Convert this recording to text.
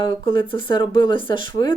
Коли це все робилося швидко.